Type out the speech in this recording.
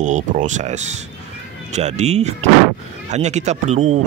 proses. Jadi hanya kita perlu